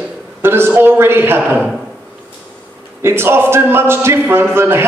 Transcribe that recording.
that has already happened. It's often much different than